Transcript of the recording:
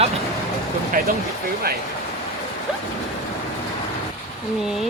คุณไทยต้องซื้อใหม่ อันนี้